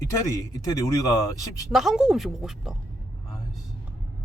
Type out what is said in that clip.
이태리 우리가 17 나 한국 음식 먹고 싶다. 아이씨.